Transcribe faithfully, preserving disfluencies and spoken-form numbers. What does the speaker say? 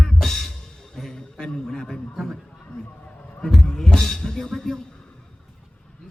เออแป๊บหนึ่งหัวหน้าแป๊บหนึ่ง ทำไม ไปไหน แป๊บเดียวแป๊บเดียว